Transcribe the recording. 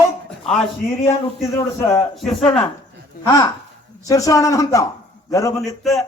ಆ ಶೀರಿಯನ್ ಹುಟ್ಟಿದ್ರು ನೋಡು ಶಿರ್ಸಣ್ಣ. ಹಾ, ಶಿರ್ಸೋಣನ ಅಂತ. ಗರ್ಭ ನಿತ್ತ.